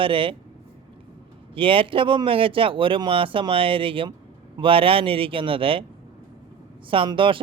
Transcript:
വരെ ഏറ്റവും മികച്ച ഒരു മാസമായിരിക്കും വരാനിരിക്കുന്നത്. സന്തോഷ.